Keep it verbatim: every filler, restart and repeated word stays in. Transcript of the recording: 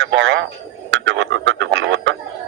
বড়, চোদ্দ বছর, চোদ্দ পনেরো বছর।